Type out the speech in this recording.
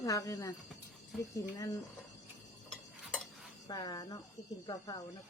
ผักนี่นะ ได้กินอัน ปลาเนาะ ได้กินปลาเผาเนาะ